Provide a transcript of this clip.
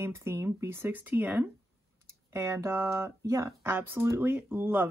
Theme B6TN. And yeah, absolutely love